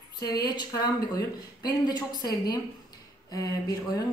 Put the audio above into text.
seviyeye çıkaran bir oyun. Benim de çok sevdiğim bir oyun.